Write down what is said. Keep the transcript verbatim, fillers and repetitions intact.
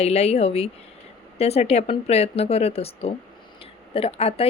यायलाही हवी, त्यासाठी आपण प्रयत्न करत असतो. तर आता.